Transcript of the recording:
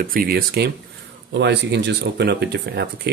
The previous game. Otherwise, you can just open up a different application.